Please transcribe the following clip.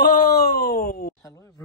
Hello.